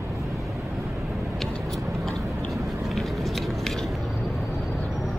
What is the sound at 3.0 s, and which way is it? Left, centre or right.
Biting, centre.